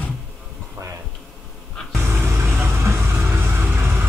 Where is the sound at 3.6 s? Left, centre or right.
Right.